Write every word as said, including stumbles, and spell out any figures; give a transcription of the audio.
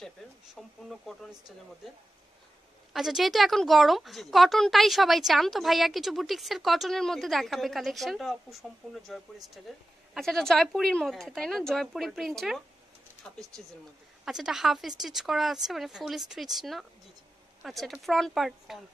টাইপের সম্পূর্ণ কটন স্টাইলের মধ্যে। আচ্ছা, যেহেতু এখন গরম, কটনটাই সবাই চান, তো ভাইয়া কিছু বুটিক্সের কটনের মধ্যে দেখাবে কালেকশন। আপু সম্পূর্ণ জয়পুর স্টাইলের। আচ্ছা, এটা জয়পুরীর মধ্যে, তাই না? জয়পুরি প্রিন্টের হাফ স্টিচের মধ্যে। আচ্ছা, এটা হাফ স্টিচ করা আছে, মানে ফুল স্টিচ না? জি জি। আচ্ছা, এটা front part.